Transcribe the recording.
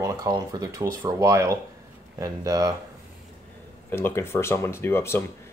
Want to call them for their tools for a while, and been looking for someone to do up some